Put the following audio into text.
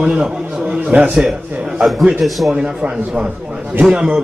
You know. Me I say, a greatest sound in France, man. Junior Murphy.